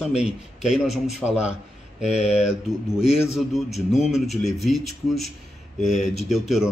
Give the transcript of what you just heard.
Também, que aí nós vamos falar do Êxodo, de Número, de Levíticos, de Deuteronômio.